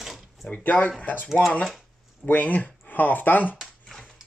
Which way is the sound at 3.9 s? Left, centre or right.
Centre.